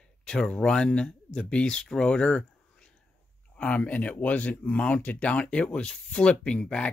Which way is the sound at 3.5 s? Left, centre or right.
Left.